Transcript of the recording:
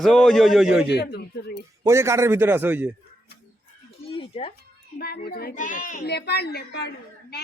ওই যে ওই যে ওই যে ওই যে ওই যে কাঠের ভিতরে আছে, ওই যে। Leopard, leopard.